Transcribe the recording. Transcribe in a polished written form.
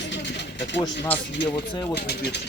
Також у нас є оцей от набірчик.